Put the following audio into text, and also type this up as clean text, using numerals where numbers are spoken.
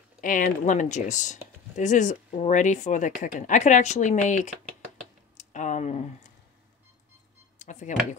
And lemon juice. This is ready for the cooking. I could actually make, I forget what you